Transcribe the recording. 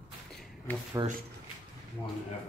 Our first one ever.